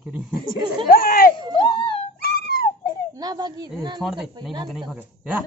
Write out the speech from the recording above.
ना भागी ना। छोड़ दे, नहीं भागे, नहीं भागे।